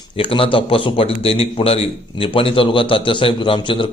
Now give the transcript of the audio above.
Eknath Appaso Patil, दैनिक पुढारी, Nipani तालुका Tatyasaheb Ramchandra.